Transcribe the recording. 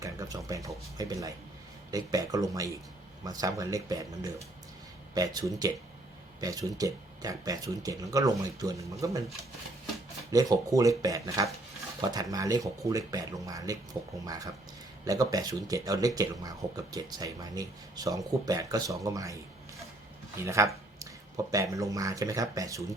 กันกับ 286 ไม่เป็นไร เลข 8 ก็ลงมาอีก มาซ้ำกันเลข 8 เหมือนเดิม 807 807 จาก 807 มันก็ลงมาอีกตัวหนึ่งมันก็มันเลข 6 คู่เลข 8 นะครับ พอถัดมาเลข 6 คู่เลข 8 ลงมาเลข 6 ลงมาครับ แล้วก็ 807 เอาเลข 7 ลงมา 6 กับ 7 ใส่มานี่ 2 คู่ 8 ก็ 2 ก็มาอีกนี่นะครับ พอ 8 มันลงมาใช่ไหมครับ